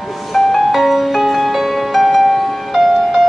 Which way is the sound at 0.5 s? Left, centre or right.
Centre.